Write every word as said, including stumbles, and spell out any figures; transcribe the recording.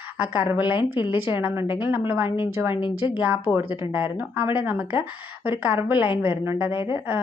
ആ curve line fill ചെയ്യണമെന്നുണ്ടെങ്കിൽ നമ്മൾ one inch one inch gap കൊടുത്തിട്ടുണ്ടായിരുന്നു. അവിടെ നമുക്ക് ഒരു കർവ് ലൈൻ വരുന്നുണ്ട്. അതായത്.